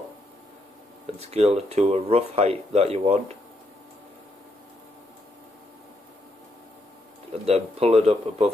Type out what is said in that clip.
and scale it to a rough height that you want, and then pull it up above